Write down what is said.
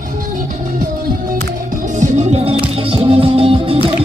눈이 안 보여. 웃으면 심장이.